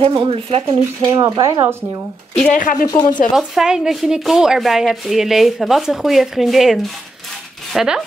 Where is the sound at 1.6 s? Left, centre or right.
Right.